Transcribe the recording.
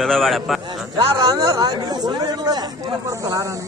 ಬೇಡಪ್ಪ.